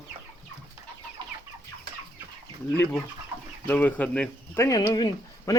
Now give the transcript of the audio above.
Либо до виходних. Та ні, ну він. Вони